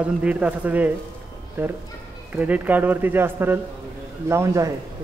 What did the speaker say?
अजून 1.5 तासाचा वेळ आहे. तर क्रेडिट कार्डवरती जे असणारं लाऊंज आहे.